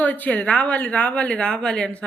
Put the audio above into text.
వచ్చేయాలి, రావాలి రావాలి రావాలి అని.